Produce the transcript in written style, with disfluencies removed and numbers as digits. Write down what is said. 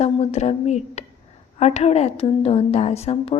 समुद्र मीठ. आठवड्यातून दोनदा संपूर्ण.